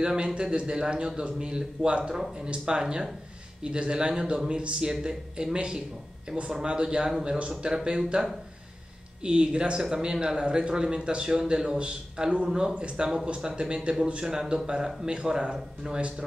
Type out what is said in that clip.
Desde el año 2004 en España y desde el año 2007 en México. Hemos formado ya numerosos terapeutas y gracias también a la retroalimentación de los alumnos estamos constantemente evolucionando para mejorar nuestro.